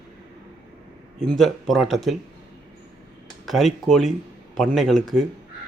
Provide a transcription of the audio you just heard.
இந்த போராட்டத்தில் கறிக்கோழி பண்ணைகளுக்கு.